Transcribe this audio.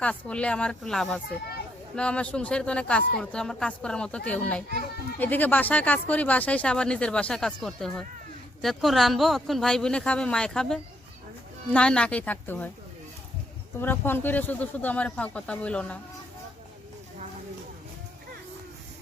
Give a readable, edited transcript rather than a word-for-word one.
কাজ করলে আমার একটু লাভ আছে না, আমার সংসারে তো অনেক কাজ করতে হয়, আমার কাজ করার মতো কেউ নাই। এদিকে বাসায় কাজ করি, বাসায় এসে আবার নিজের বাসায় কাজ করতে হয়। যতক্ষণ রানবো ততক্ষণ ভাই বোনে খাবে, মায়ে খাবে, না না খেয়ে থাকতে হয়। তোমরা ফোন করে শুধু শুধু আমার ফাও কথা বলো না।